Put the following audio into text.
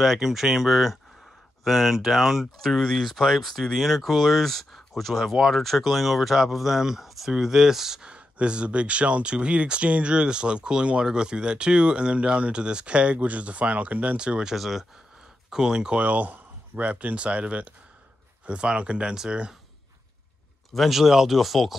Vacuum chamber, then down through these pipes, through the intercoolers, which will have water trickling over top of them, through this. This is a big shell and tube heat exchanger. This will have cooling water go through that too, and then down into this keg, which is the final condenser, which has a cooling coil wrapped inside of it for the final condenser. Eventually, I'll do a full